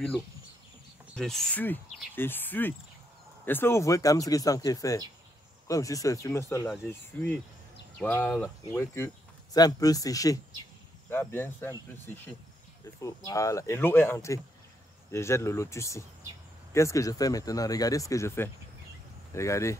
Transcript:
L'eau. Je suis. J'espère que vous voyez quand même ce que je suis en train de faire. Comme je suis seul, filme seul là, je suis. Voilà. Vous voyez que c'est un peu séché. Là, bien, c'est un peu séché. Il faut, voilà. Et l'eau est entrée. Je jette le lotus ici. Qu'est-ce que je fais maintenant? Regardez ce que je fais. Regardez.